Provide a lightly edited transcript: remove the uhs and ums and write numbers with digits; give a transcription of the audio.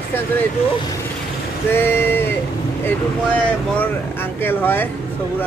চেঞ্চৰ এইটো যে এইটো মই মোৰ আংকেল হয় চবুৰ।